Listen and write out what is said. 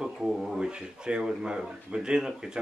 По вулиці. Це от будинок і там.